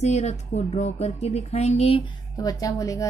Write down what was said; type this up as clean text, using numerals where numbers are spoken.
से रथ को ड्रॉ करके दिखाएंगे तो बच्चा बोलेगा।